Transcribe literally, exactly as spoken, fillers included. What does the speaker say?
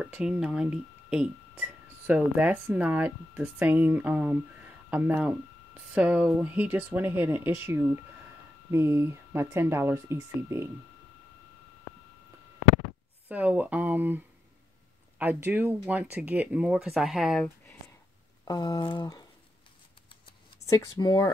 fourteen ninety-eight. So that's not the same um, amount. So he just went ahead and issued me my ten dollars E C B. So um, I do want to get more because I have uh, six more.